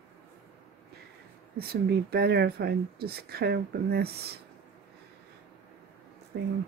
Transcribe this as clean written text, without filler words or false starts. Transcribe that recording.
This would be better if I just cut open this thing.